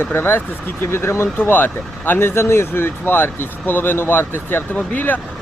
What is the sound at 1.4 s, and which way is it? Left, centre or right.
Speech, left.